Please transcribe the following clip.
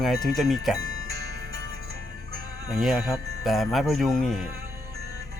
ไงถึงจะมีแก่น อย่างเงี้ยครับ แต่ไม้พยุงนี่